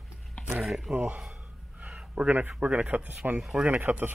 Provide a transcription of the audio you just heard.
All right, well, we're gonna cut this one. We're gonna cut this.